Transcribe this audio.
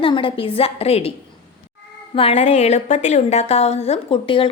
നമ്മുടെ pizza ready. വളരെ എളുപ്പത്തിൽ ഉണ്ടാക്കാവുന്നതും കുട്ടികൾ.